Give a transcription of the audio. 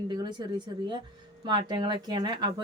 പ്രിന്റുകൾ ചെറിയ ചെറിയ മാറ്റങ്ങളൊക്കെയാണ്. അപ്പോൾ.